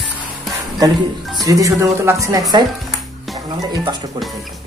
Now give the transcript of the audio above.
তাহলে কি স্মৃতিসৌধের মতো লাগছে না এক সাইড? এখন আমরা এই পাশটা করে ফেলবো।